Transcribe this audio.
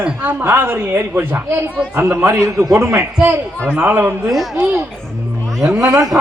ஆமா. நாகரிகம் ஏறி போச்சான். ஏறி போச்சு. அந்த மாதிரி இருக்கு கொடுமை. சரி. அதனால வந்து என்னதான்.